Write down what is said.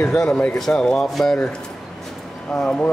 You're gonna make it sound a lot better. We're